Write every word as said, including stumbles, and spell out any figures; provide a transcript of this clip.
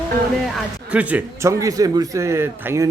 올해 아직 그렇지. 전기세, 물세 당연히.